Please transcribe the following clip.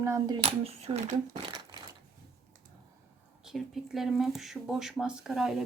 Nemlendiricimi sürdüm. Kirpiklerimi şu boş maskarayla.